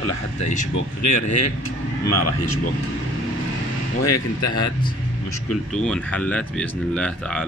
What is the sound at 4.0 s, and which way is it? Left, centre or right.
Speech, left.